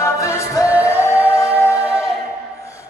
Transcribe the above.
This pain.